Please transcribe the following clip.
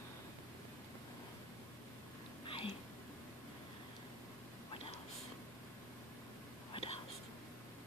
Hi. What else? What else?